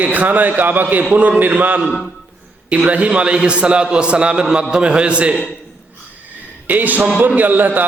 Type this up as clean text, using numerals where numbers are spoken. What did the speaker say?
খানায় কাবাকে পুনর্নির্মাণ ইব্রাহিম আলাইহিস সালাতু ওয়াস সালামের মাধ্যমে হয়েছে। এই সম্পর্কে আল্লাহ।